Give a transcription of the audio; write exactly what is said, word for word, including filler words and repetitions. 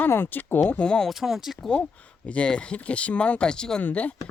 원 찍고 오만 오천 원 찍고 이제 이렇게 십만 원까지 찍었는데.